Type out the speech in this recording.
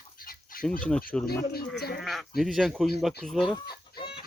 Senin için açıyorum ben. Ne diyeceksin koyun bak kuzulara?